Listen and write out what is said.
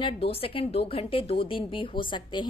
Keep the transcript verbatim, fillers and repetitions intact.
Minute, दो second, दो घंटे, दो दिन भी हो सकते हैं।